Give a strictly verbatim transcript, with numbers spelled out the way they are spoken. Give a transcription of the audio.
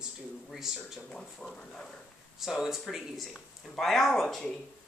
Do research of one form or another. So it's pretty easy. In biology,